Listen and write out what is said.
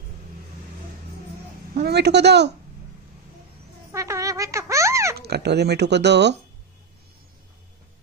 Mummy मिठू को दो कटोरे, मिठू को दो।